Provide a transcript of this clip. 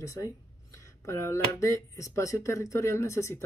Ahí. Para hablar de espacio territorial necesitamos